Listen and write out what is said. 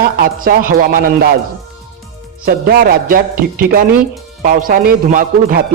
आजचा हवामान अंदाज. सध्या राज्यात ठिकठिकाणी पावसाने धुमाकूळ घातला.